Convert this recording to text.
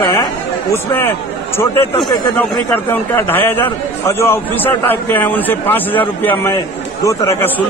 है उसमें छोटे तबके के नौकरी करते हैं उनका 2500 और जो ऑफिसर टाइप के हैं उनसे 5000 रुपया मैं दो तरह का शुल्क।